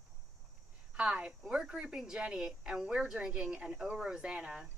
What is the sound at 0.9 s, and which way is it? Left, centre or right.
A woman's voice, centre.